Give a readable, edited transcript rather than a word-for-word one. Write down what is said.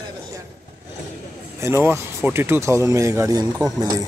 Innova 42,000 में ये गाड़ी इनको मिलेगी।